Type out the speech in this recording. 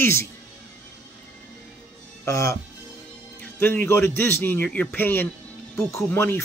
Then you go to Disney and you're paying buku money.